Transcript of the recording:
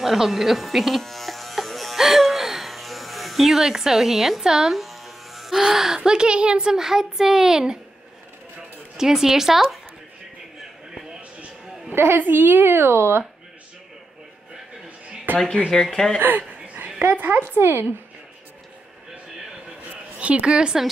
Little goofy. You look so handsome. Look at handsome Hudson. Do you want to see yourself? That's you. Like your haircut? That's Hudson. He grew some